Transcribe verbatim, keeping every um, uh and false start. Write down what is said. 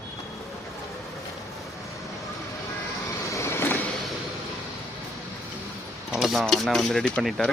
அவ்வளோதான், அண்ணன் வந்து ரெடி பண்ணிட்டாரு.